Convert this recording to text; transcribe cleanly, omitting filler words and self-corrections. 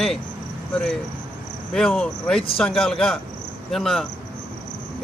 మరి మేము రైతు సంఘాలుగా నిన్న.